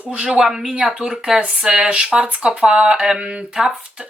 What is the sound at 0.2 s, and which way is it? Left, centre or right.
Speech, centre.